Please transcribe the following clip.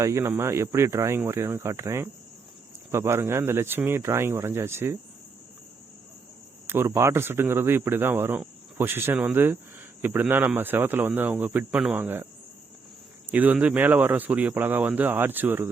நம்ம எப்படி டிராயிங் வரையணும்னு காட்டுறேன். இப்போ பாருங்கள், இந்த லட்சுமி டிராயிங் வரைஞ்சாச்சு. ஒரு பார்டர் செட்டுங்கிறது இப்படி தான் வரும். பொசிஷன் வந்து இப்படி தான் நம்ம செவத்தில் வந்து அவங்க ஃபிட் பண்ணுவாங்க. இது வந்து மேலே வர்ற சூரிய பலகா வந்து ஆர்ச் வருது.